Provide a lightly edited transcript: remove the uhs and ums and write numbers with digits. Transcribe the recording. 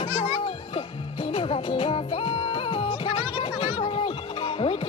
কিনো বাকী আছে।